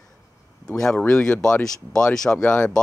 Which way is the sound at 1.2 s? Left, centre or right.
Centre.